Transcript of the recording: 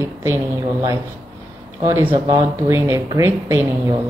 Thing in your life. God is about doing a great thing in your